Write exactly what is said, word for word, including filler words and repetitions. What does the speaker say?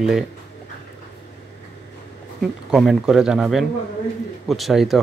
Comment করে জানাবেন, উৎসাহিত।